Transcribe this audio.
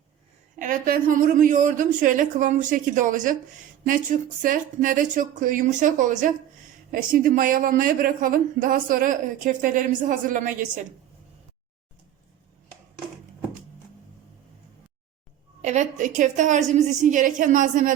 Evet, ben hamurumu yoğurdum. Şöyle kıvam bu şekilde olacak. Ne çok sert ne de çok yumuşak olacak. Şimdi mayalanmaya bırakalım. Daha sonra köftelerimizi hazırlamaya geçelim. Evet, köfte harcımız için gereken malzemeler.